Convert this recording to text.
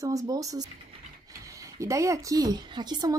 São as bolsas. E daí aqui são